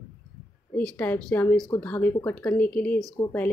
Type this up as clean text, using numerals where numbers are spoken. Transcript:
इस टाइप से हमें इसको धागे को कट करने के लिए इसको पहले।